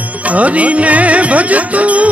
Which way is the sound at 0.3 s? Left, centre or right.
Right.